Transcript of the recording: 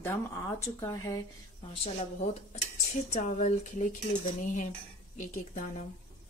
दम आ चुका है माशाल्लाह, बहुत अच्छे चावल खिले खिले बने हैं, एक एक दाना।